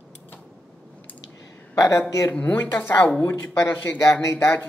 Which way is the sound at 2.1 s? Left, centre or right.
Left.